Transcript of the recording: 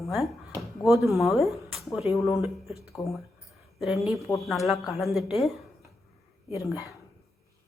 கோதுமை மாவு ஒரு இவ்வளோண்டு எடுத்துக்கோங்க. இது ரெண்டையும் போட்டு நல்லா கலந்துட்டு இருங்க.